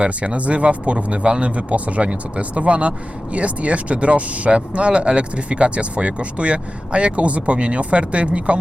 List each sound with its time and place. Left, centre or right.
0.0 s speech: right